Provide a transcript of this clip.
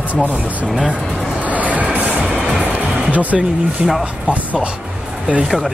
集まるんですよね。女性に人気なパスト、いかがで